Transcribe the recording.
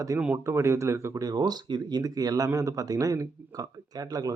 பார்த்தீங்கன்னா மொட்டு வடிவத்தில் இருக்கக்கூடிய ரோஸ். இதுக்கு எல்லாமே வந்து பார்த்திங்கன்னா கேட்லாகில்.